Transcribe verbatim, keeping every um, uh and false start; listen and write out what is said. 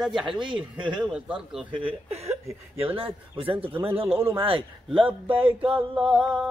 يا حلوين واشطركم يا ولاد، وإذا انتوا كمان يلا قولوا معاي لبيك الله.